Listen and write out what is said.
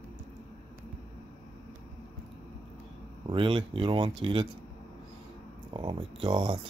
Really? You don't want to eat it? Oh my god.